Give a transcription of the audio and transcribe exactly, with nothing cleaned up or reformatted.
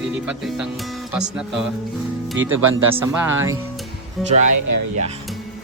Lilipat na itong hose na to dito banda sa may dry area.